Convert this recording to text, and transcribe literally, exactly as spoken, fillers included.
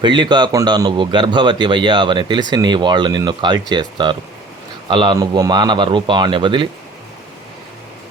పెళ్లి కాకుండా నువ్వు గర్భవతివయ్యావని తెలిసి నీ వాళ్ళు నిన్ను కాల్చేస్తారు. అలా నువ్వు మానవ రూపాన్ని వదిలి.